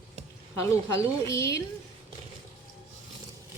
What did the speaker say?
Halu-haluin.